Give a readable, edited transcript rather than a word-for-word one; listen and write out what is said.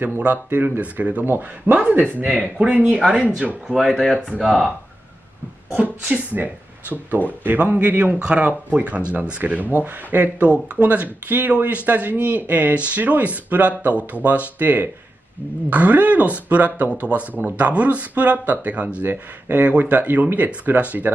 てもらってるんですけれども、まずですね、これにアレンジを加えたやつが、こっちっすね。ちょっとエヴァンゲリオンカラーっぽい感じなんですけれども、同じく黄色い下地に、白いスプラッタを飛ばして、グレーのスプラッタを飛ばすこのダブルスプラッタって感じで、こういった色味で作らせていただ